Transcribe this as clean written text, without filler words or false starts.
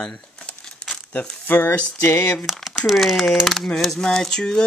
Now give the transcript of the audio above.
The first day of Christmas, my true love.